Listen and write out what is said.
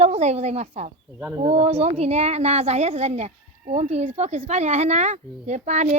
বুঝাই বুঝাই মারছাল। ও জম্পি না না যাই আছে জানি না, ওমপি পক্ষে পানি আহে না, সে পানি।